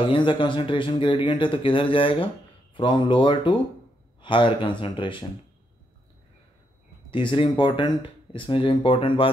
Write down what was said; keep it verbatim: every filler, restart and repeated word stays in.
Against the concentration gradient है तो किधर जाएगा? From lower to higher concentration. तीसरी इंपॉर्टेंट, इसमें जो इंपॉर्टेंट बात।